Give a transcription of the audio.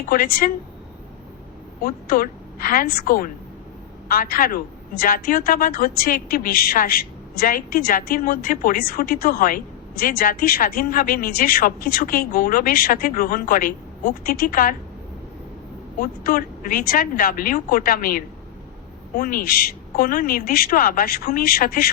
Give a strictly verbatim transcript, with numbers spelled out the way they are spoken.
করেছেন? উত্তর, হ্যান্স কোন। আঠারো। জাতীয়তাবাদ হচ্ছে একটি বিশ্বাস, যা একটি জাতির মধ্যে পরিস্ফুটিত হয়, যে জাতি স্বাধীনভাবে নিজের সবকিছুকেই গৌরবের সাথে গ্রহণ করে। উক্তিটি কার? উত্তর, রিচার্ড ডাব্লিউ কোটামের। উনিশ। কোনো নির্দিষ্ট আবাসভূমির সাথে।